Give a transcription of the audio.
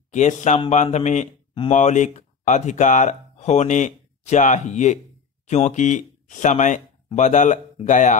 के संबंध में मौलिक अधिकार होने चाहिए, क्योंकि समय बदल गया।